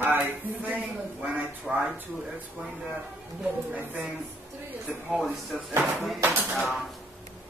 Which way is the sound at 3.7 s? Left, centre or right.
Centre.